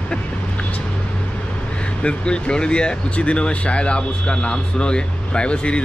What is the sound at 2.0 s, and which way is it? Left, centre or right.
Speech, left.